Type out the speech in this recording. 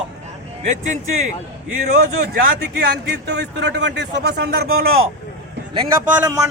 వెచ్చించి ఈ రోజు జాతికి అంకితం ఇస్తున్నటువంటి శుభ సందర్భంలో లింగపాలెం.